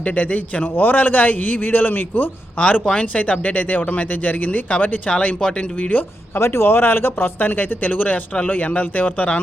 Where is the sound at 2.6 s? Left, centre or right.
Left.